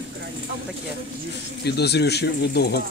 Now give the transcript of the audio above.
Таке. Підозрюю, що ви довго.